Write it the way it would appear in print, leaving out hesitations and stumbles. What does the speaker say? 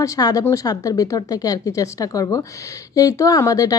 স্বাদ এবং সাধ্যের ভিতর থেকে আর কি চেষ্টা করব। এই তো আমাদের।